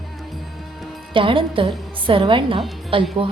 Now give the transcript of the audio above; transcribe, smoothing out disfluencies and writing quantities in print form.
त्यानंतर सर्वांना अल्पोहार.